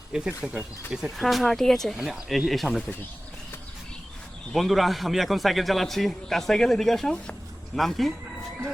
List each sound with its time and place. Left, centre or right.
0.3 s speech: centre
1.0 s a man's voice: centre
4.5 s a man's voice: centre